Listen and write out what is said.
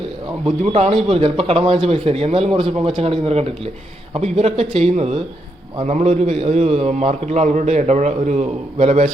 ബുദ്ധിമുട്ടാണെങ്കിൽ പോലും ചിലപ്പോൾ കടം വാങ്ങിച്ച പൈസ ആയിരിക്കും, എന്നാലും കുറച്ച് പൊങ്ങച്ചം കാണിക്കുന്നവരെ കണ്ടിട്ടില്ലേ? അപ്പോൾ ഇവരൊക്കെ ചെയ്യുന്നത് നമ്മളൊരു മാർക്കറ്റിലുള്ള ആളുകളോട് ഒരു വിലപേശ.